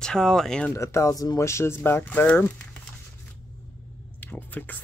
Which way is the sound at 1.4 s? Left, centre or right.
Left.